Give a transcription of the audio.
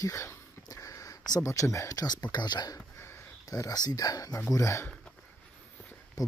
Zobaczymy, czas pokaże. Teraz idę na górę.